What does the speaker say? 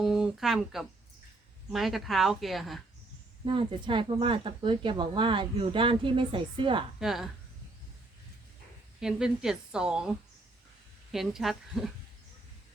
ข้ามกับไม้กระเท้าแกค่ะ น่าจะใช่เพราะว่าตะเปิดแกบอกว่าอยู่ด้านที่ไม่ใส่เสื้อ ค่ะเห็นเป็น72เห็นชัด